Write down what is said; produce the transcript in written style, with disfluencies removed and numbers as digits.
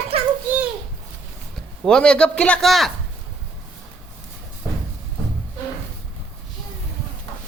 व मी गप केला का?